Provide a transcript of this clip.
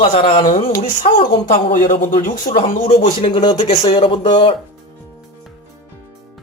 자랑하는 우리 사월곰탕으로 여러분들 육수를 한번 우려보시는 건 어떻겠어요, 여러분들?